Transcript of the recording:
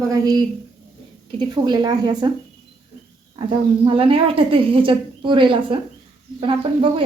बघा, ही किती फुगलेलं आहे असं. आता मला नाही वाटत ह्याच्यात पुरेल असं, पण आपण बघूया.